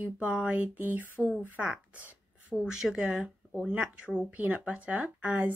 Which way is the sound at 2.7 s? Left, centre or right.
Centre.